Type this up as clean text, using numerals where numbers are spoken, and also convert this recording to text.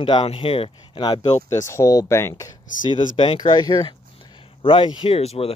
Down here and I built this whole bank. See this bank right here? Right here is where the